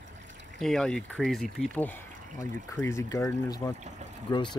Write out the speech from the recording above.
Hey, all you crazy people, all you crazy gardeners want to grow.